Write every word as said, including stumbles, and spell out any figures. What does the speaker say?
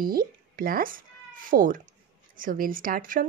Plus four. So we'll start from